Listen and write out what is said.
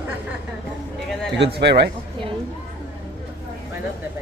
You good way, right? Okay.